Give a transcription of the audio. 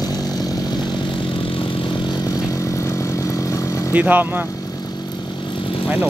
Thì thầm à. Máy nổ.